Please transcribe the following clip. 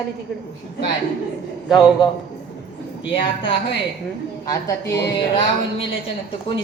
आली तिकडे? काय? गावोगाव. ते आता होय, आता ते रावण मेल्याच्या नंतर कोणी.